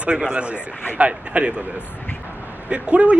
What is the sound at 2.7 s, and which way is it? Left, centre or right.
Speech, right.